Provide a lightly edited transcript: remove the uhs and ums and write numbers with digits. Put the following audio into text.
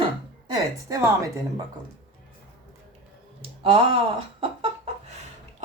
Evet, devam edelim bakalım. Aa.